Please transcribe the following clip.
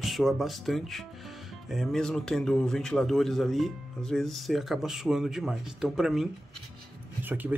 Soa bastante. Mesmo tendo ventiladores ali, às vezes você acaba suando demais. Então, para mim, isso aqui vai